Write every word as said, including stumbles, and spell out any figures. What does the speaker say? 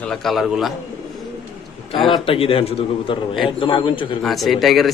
Colour গুলা। কালারটা কি দেখেন শুধু কবুতরের ভাই, একদম আগুন চোখের। আচ্ছা, এই টাইগারের।